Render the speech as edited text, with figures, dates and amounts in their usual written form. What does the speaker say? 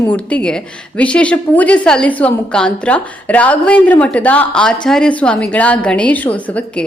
ಮೂರ್ತಿಗೆ ವಿಶೇಷ ಪೂಜೆ ಸಲ್ಲಿಸುವ ಮುಖಾಂತರ ರಾಘವೇಂದ್ರ ಮಠದ ಆಚಾರ್ಯ ಸ್ವಾಮಿಗಳ ಗಣೇಶೋತ್ಸವಕ್ಕೆ.